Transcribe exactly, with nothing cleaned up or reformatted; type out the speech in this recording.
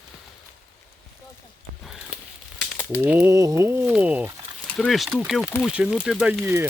Ого! Три штуки в кучі, ну ти дає.